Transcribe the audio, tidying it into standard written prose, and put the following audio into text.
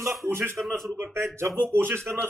कोशिश करना शुरू करता है। जब वो कोशिश करना